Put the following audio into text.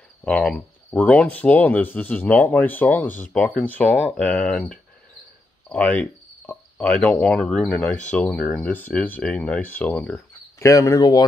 We're going slow on this. This is not my saw. This is Buchan's saw, and I don't want to ruin a nice cylinder, and this is a nice cylinder. Okay, I'm going to go wash.